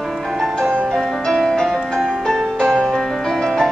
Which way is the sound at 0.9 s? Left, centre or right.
Centre.